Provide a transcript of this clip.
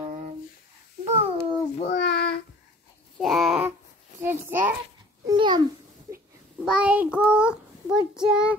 Baigo.